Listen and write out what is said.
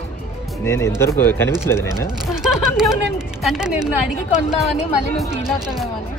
నేను ఇంతవరకు కనిపించలేదు. నేను అంటే నిన్ను అడిగి కొందామని, మళ్ళీ నువ్వు ఫీల్ అవుతావేమో అని.